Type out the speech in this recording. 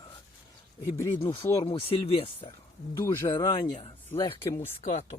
Гібридну форму Сільвестр. Дуже рання, з легким мускатом.